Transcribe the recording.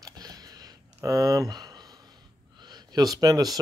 He'll spend a